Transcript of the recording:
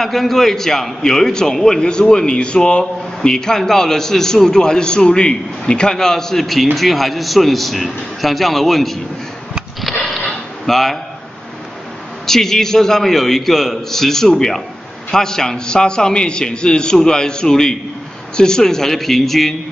跟各位讲，有一种问题就是问你说，你看到的是速度还是速率？你看到的是平均还是瞬时？像这样的问题。来，汽机车上面有一个时速表，它上面显示速度还是速率？是瞬时还是平均？